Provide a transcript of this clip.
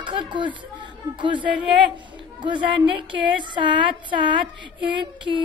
वक्त गुजरने के साथ साथ इनकी।